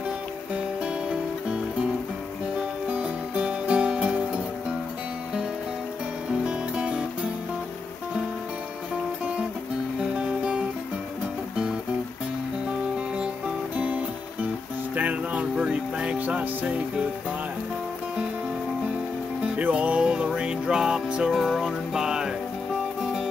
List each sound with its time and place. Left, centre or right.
2.9 s music: centre
6.4 s music: centre
10.1 s music: centre
15.0 s music: right
15.5 s music: centre
19.4 s music: right